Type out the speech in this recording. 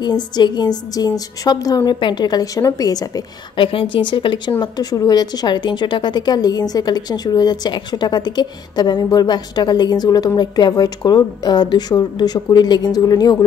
Leggings, jeggings, jeans সব ধরনের প্যান্টের কালেকশনও পেয়ে যাবে। আর এখানে জিন্সের কালেকশন মাত্র শুরু হয়ে যাচ্ছে 350 টাকা থেকে, আর লেগিংসের কালেকশন শুরু হয়ে যাচ্ছে 100 টাকা থেকে। তবে আমি বলবো 100 টাকার লেগিংসগুলো তোমরা একটু অ্যাভয়েড করো, 200 220-র লেগিংসগুলো নিয়ে ওগুলো।